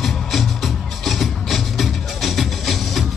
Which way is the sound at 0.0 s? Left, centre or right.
Centre.